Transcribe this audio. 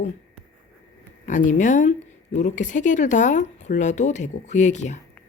아니면 요렇게 세 개를 다 골라도 되고 그 얘기야.